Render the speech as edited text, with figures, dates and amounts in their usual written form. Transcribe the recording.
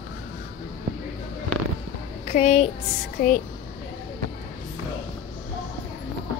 Crates, crate.